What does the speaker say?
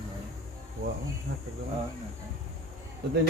Wa man hatag naman. Ah, nasa. So,